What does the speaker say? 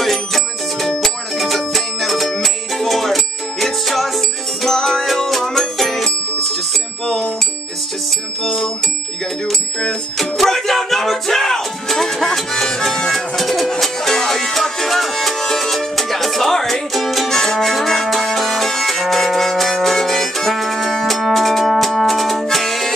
Been doing since I was born. I think it's a thing that was made for. It's just this smile on my face. It's just simple. It's just simple. You gonna do it with me, Chris? Breakdown number 2! Oh, you fucked it up. Sorry.